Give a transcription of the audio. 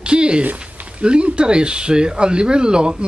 Che l'interesse a livello